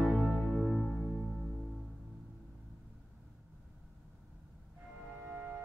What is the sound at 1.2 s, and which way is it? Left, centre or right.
Music, centre.